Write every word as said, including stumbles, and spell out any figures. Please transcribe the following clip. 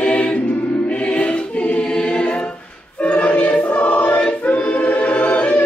Leben mit dir, für die Freude, für